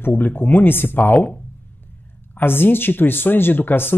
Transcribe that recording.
Público Municipal, as instituições de educação.